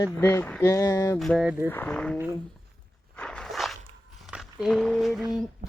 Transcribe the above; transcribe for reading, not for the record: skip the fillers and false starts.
બરસે તેરી.